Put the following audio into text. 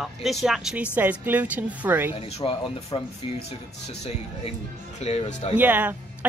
This actually says gluten-free. And it's right on the front for you to see in clear as daylight. Yeah.